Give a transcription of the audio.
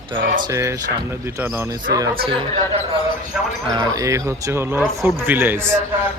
আছে, সামনে দুইটা নন এসি আছে। আর এই হলো ফুড ভিলেজ।